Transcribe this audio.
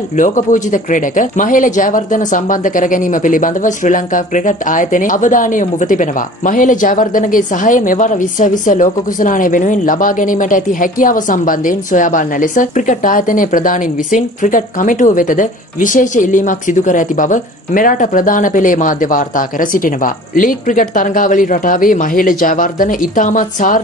ලෝක පූජිත ක්‍රීඩක මහේල ජයවර්ධන සම්බන්ධ කර ගැනීම පිළිබඳව ශ්‍රී ලංකා ක්‍රිකට් ආයතනයේ අවධානය යොමුව තිබෙනවා. මහේල ජයවර්ධනගේ සහාය මෙවර 2020 ලෝක කුසලානය වෙනුවෙන් ලබා ගැනීමට ඇති හැකියාව සම්බන්ධයෙන් සොයා බලන ලෙස ක්‍රිකට් ආයතනයේ ප්‍රධානීන් විසින් ක්‍රිකට් කමිටුව වෙතද විශේෂ ඉල්ලීමක් සිදු කර ඇති බව මෙරට ප්‍රධාන පෙළේ මාධ්‍ය වාර්තා කර සිටිනවා. ලීග් ක්‍රිකට් තරඟාවලි රටාවේ මහේල ජයවර්ධන ඉතාමත්